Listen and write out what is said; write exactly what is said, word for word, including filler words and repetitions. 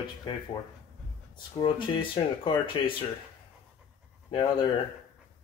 What you pay for. Squirrel chaser and the car chaser. Now they're